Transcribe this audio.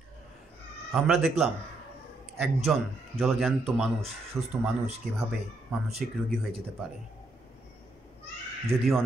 আমরা দেখলাম একজন জলজ্যান্ত মানুষ, সুস্থ মানুষ কিভাবে মানসিক রোগী হয়ে যেতে পারে। যদিও।